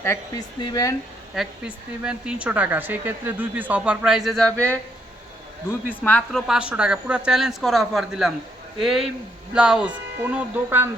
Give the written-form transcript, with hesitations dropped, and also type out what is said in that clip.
এক পিস নেবেন, এক পিস নেবেন 300 টাকা, সেই ক্ষেত্রে দুই পিস অফার প্রাইসে যাবে, দুই পিস মাত্র 500 টাকা। পুরো চ্যালেঞ্জ করা অফার দিলাম। এই ব্লাউজ কোনো দোকান।